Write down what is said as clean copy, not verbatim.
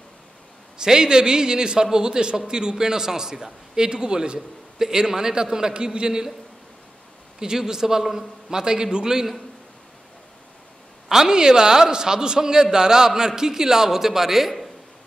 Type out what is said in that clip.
সেই দেবী যিনি সর্বভূতে শক্তি রূপেণ সংস্থিতা, এইটুকু বলেছে। তো এর মানেটা তোমরা কি বুঝে নিলে? কিছুই বুঝতে পারলো না, মাথায় কি ঢুকলোই না। আমি এবার সাধুসঙ্গের দ্বারা আপনার কি কি লাভ হতে পারে।